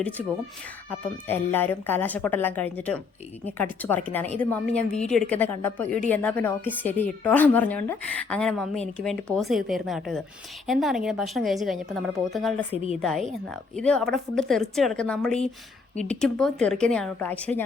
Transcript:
പേടിച്ചു പോകും. അപ്പം എല്ലാവരും കലാശക്കൊട്ടെല്ലാം കഴിഞ്ഞിട്ട് ഇങ്ങനെ കടിച്ചു പറിക്കുന്നതാണ്. ഇത് മമ്മി ഞാൻ വീഡിയോ എടുക്കുന്നത് കണ്ടപ്പോൾ ഇടി എന്നാൽ പിന്നെ ഓക്കെ ശരി ഇട്ടോളാൻ പറഞ്ഞുകൊണ്ട് അങ്ങനെ മമ്മി എനിക്ക് വേണ്ടി പോസ് ചെയ്ത് തരുന്ന കേട്ടോ. ഇത് എന്താണെങ്കിലും ഭക്ഷണം കഴിച്ച് കഴിഞ്ഞപ്പോൾ നമ്മുടെ പോത്തുങ്കാളുടെ സ്ഥിതി ഇതായി. ഇത് അവിടെ ഫുഡ് തെറിച്ച് കിടക്കുന്ന, നമ്മൾ ഈ ഇടിക്കുമ്പോൾ തെറിക്കുന്നതാണ് കേട്ടോ. ആക്ച്വലി.